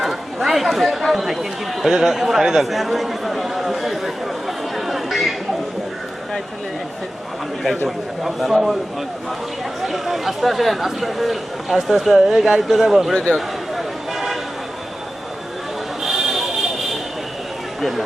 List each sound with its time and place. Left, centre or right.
0.0 s speech: centre
4.9 s chatter: centre
7.9 s speech: centre
9.8 s a man's voice: centre
13.1 s speech: centre
13.7 s vehicle: centre
16.0 s a sound: centre
17.7 s speech: centre